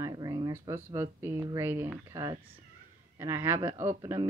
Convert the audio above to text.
Ring. They're supposed to both be radiant cuts, and I haven't opened them.